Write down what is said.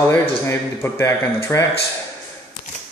There, just need to put back on the tracks.